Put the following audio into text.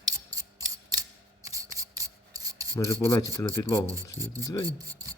Може полетіти на підлогу. Дзвень.